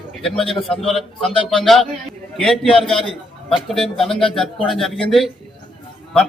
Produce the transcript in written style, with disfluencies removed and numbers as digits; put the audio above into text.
జన్మదిన సందర్భంగా కేటీఆర్ గారి బర్త్డేని ఘనంగా జరుపుకోవడం జరిగింది.